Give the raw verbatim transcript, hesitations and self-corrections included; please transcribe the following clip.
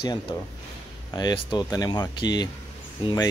A esto tenemos aquí un.